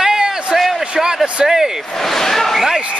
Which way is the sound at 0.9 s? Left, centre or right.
Right.